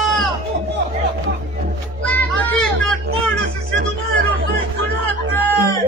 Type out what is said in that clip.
¡Aquí está el pueblo, chuchetumare, los traicionaste!